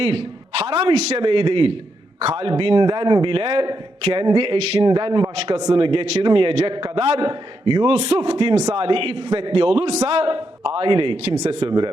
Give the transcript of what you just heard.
Haram işlemeyi değil, kalbinden bile kendi eşinden başkasını geçirmeyecek kadar Yusuf timsali iffetli olursa aileyi kimse sömüremez.